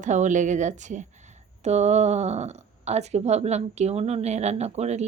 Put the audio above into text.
কোথাও লেগে যাচ্ছে। তো আজকে ভাবলাম কি উনুনে রান্না করে।